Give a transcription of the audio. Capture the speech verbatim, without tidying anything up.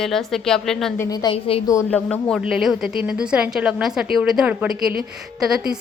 असतं की आपल्या नंदिनी ताईचंही दोन लग्न मोडलेले होते, तिने दुसऱ्यांच्या लग्नासाठी एवढी धडपड केली, तर आता.